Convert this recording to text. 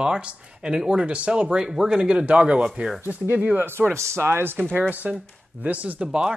Unboxed, and in order to celebrate, we're going to get a doggo up here. Just to give you a sort of size comparison, this is the box.